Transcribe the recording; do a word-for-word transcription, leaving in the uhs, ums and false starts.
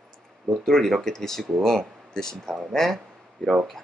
로또를 이렇게 대시고 대신 다음에 이렇게.